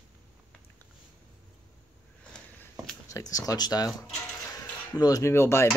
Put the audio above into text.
It's like this clutch style. Who knows, maybe I'll buy it.